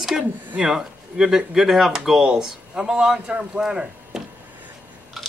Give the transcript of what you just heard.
It's good, you know, good to have goals. I'm a long-term planner.